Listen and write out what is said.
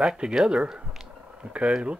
Back together. Okay, look.